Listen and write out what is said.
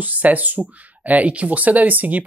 Sucesso e que você deve seguir.